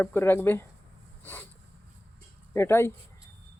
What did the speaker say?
করে রাখবে, এটাই।